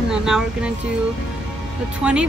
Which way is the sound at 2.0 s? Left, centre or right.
Centre.